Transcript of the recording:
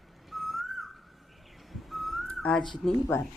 આજની વાત.